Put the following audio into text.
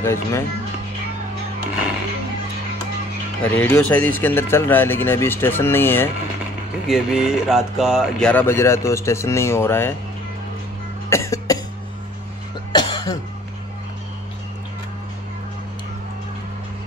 इसमें रेडियो शायद इसके अंदर चल रहा है, लेकिन अभी स्टेशन नहीं है क्योंकि अभी रात का 11 बज रहा है तो स्टेशन नहीं हो रहा है।